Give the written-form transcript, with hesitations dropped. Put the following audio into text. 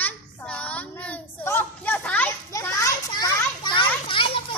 2 1 0 ตรงเลี้ยวซ้าย ซ้ายซ้ายซ้ายซ้ายแล้วไป